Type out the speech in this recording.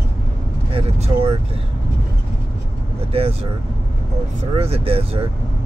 Headed toward the desert, or through the desert.